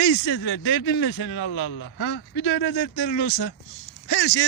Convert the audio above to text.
Ne istediler? Derdin ne senin Allah Allah? Ha? Bir de öyle dertlerin olsa. Her şeye.